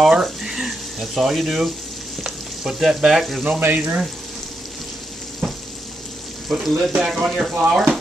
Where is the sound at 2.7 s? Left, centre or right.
Centre.